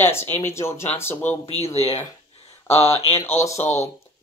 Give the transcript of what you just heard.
Yes, Amy Jo Johnson will be there. And also